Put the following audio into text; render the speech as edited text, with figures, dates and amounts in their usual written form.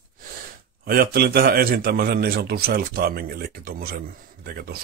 Ajattelin tehdä ensin tämmöisen niin sanotun self-timing, eli tuommoisen, miten tuon.